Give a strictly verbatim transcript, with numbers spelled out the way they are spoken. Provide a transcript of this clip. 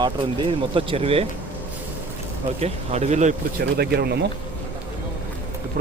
Water ఉంది, ఇది మొత్తం చెరువే. ఓకే, అడవిలో ఇప్పుడు చెరువు దగ్గర ఉన్నాము. ఇప్పుడు.